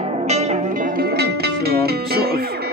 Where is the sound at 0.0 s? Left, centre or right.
Right.